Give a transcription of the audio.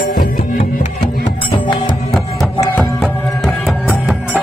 (no speech)